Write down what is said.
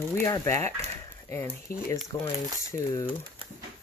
We are back, and he is going to